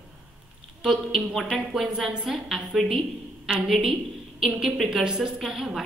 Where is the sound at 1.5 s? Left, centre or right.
Centre.